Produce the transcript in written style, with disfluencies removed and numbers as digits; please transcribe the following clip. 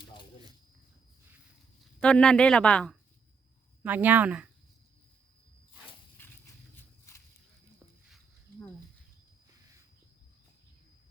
ต้นนั่นได้ละบ่าว หมากยาวนะ